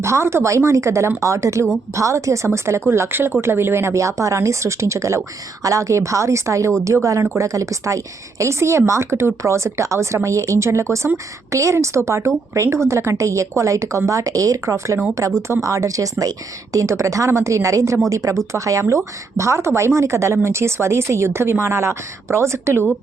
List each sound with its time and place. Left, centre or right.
0.0 s a woman's voice: right